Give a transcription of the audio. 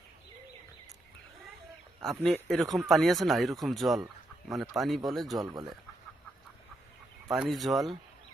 আপনি এরকম পানি আছে না, এরকম জল, মানে পানি বলে জল বলে, পানি জল।